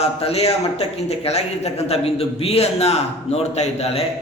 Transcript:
ತಲೆಯ ಮಟ್ಟಕ್ಕಿಂತ ಕೆಳಗಿರ್ತಕ್ಕಂಥ ಬಿಂದು ಬಿ ಅನ್ನು ನೋಡ್ತಾ ಇದ್ದಾಳೆ.